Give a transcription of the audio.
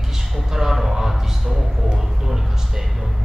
キシコからのアーティストをこうどうにかして呼ん